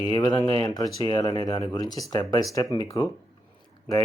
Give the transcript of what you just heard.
ఏ విధంగా ఎంటర్ చేయాలనే దాని గురించి step by step మీకు గైడ్.